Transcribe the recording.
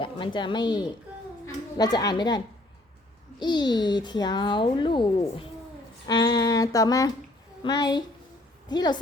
มันจะไม่ เราจะอ่านไม่ได้ 一条路 ต่อมาไม่ ที่เรา